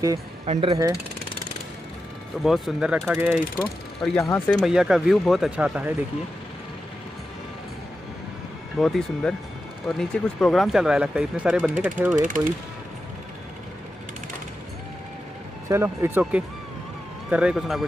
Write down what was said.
के अंडर है, तो बहुत सुंदर रखा गया है इसको। और यहाँ से मैया का व्यू बहुत अच्छा आता है, देखिए बहुत ही सुंदर। और नीचे कुछ प्रोग्राम चल रहा है लगता है, इतने सारे बंदे इकट्ठे हुए कोई। चलो it's okay, कर रहे कुछ ना कुछ।